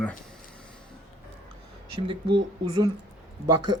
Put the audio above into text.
Şimdi bu uzun bakı.